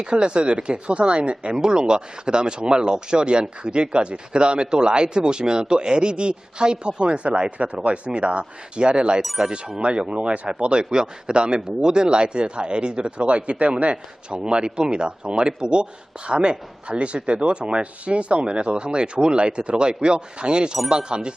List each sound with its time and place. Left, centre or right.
0.0 s speech: right
1.5 s speech: right